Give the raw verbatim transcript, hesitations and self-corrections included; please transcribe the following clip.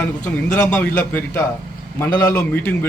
దానికోసం ఇందిరమ్మ ఇళ్ళ పేరిట మండలాల్లో మీటింగ్.